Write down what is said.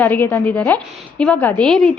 ಜಾರಿಗೆ ತಂದಿದ್ದಾರೆ. ಇವಾಗ ಅದೇ ರೀತಿ.